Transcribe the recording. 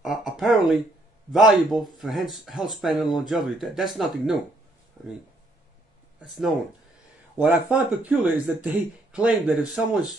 Apparently valuable for healthspan and longevity. That's nothing new. I mean, that's known. What I find peculiar is that they claim that if someone's